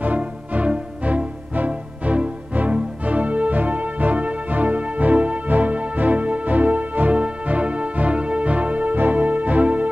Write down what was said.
(no speech)